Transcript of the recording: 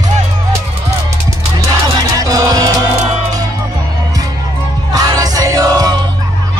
Laban na to para sa'yo.